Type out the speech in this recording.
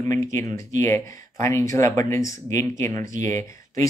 की एनर्जी है, financial abundance gain की एनर्जी है। तो इस